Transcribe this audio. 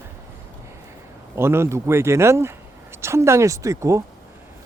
어느 누구에게는 천당일 수도 있고.